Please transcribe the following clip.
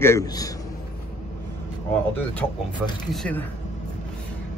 Goes. Right, I'll do the top one first. Can you see that?